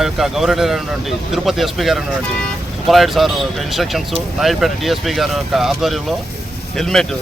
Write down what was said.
యొక్క గౌరవనీయులైనటువంటి తిరుపతి ఎస్పీ గారు అయినటువంటి సుబ్బరాయుడు సార్ యొక్క ఇన్స్ట్రక్షన్స్, నాయుడుపేట డిఎస్పీ గారి యొక్క ఆధ్వర్యంలో హెల్మెట్.